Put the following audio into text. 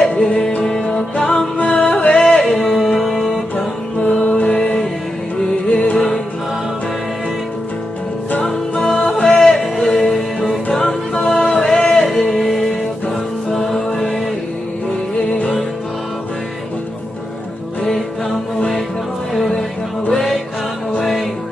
Oh, come away, oh, come away. Come away, oh, come away, oh, come away. Come away, come away, come away, come away, come away.